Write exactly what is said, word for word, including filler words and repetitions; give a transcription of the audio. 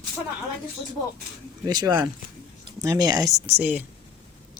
Mama, I like this little book. Which one? Let me I see.